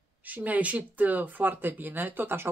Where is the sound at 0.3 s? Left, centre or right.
Right.